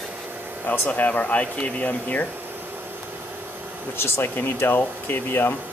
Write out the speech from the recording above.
I also have our iKVM here, which just like any Dell KVM,